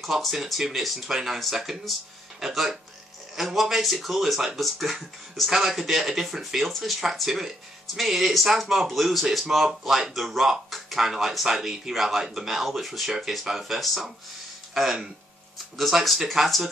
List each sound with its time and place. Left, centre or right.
0.0 s speech: centre